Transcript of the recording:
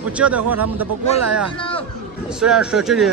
不叫的话，他们都不过来呀。虽然说这里。